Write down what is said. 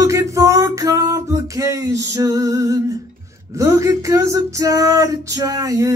Looking for complication. Looking 'cause I'm tired of trying.